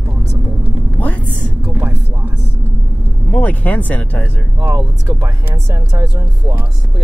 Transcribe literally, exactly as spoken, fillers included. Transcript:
Responsible. What? Go buy floss. More like hand sanitizer. Oh, let's go buy hand sanitizer and floss. Look